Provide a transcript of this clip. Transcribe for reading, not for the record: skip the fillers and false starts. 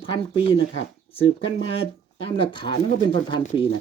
พันปีนะครับ สืบกันมาตามหลักฐานก็เป็นพันๆปีนะ